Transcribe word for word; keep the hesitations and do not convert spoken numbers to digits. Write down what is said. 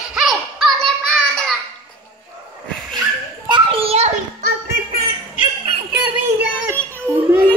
Hey,